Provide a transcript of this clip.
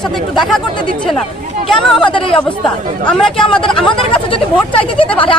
সাথে একটু দেখা করতে দিচ্ছে না। কেন আমাদের এই অবস্থা? আমরা কি আমাদের কাছে যদি ভোট চাইতে যেতে পারে।